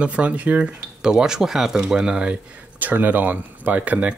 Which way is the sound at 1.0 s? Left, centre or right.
Centre.